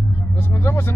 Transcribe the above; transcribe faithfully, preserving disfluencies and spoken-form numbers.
Nos encontramos en